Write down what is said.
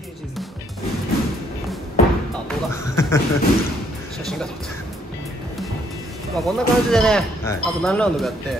あ、どうだ。写真が撮った。まあこんな感じでね、あと何ラウンドかやって。